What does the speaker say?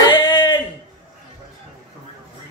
In.